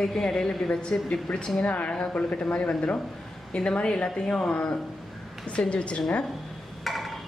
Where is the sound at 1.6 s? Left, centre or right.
Left.